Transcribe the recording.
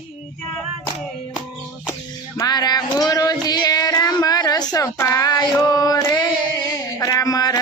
મારા ગુરુજીએ રામ રસ પાયો રે, રામ.